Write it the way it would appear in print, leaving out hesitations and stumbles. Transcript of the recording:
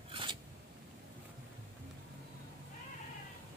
(no speech)